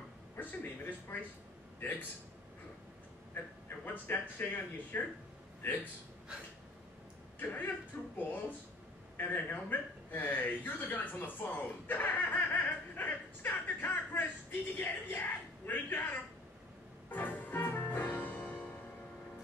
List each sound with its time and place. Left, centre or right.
0.4 s a man's voice: left
3.6 s a man's voice: left
7.3 s a man's voice: left
9.1 s a man's voice: left
17.1 s music: left